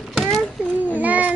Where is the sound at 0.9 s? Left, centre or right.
Right.